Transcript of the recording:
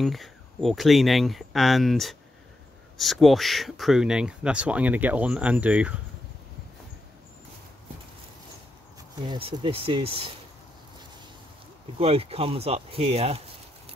Or cleaning and squash pruning. That's what I'm going to get on and do. Yeah, so this is, the growth comes up here.